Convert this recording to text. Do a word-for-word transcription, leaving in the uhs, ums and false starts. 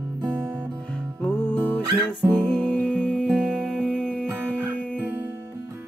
Může znít.